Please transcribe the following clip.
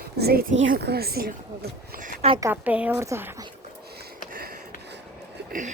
Zeytinyağı kovası yapalım. Aga be, orada araba yok.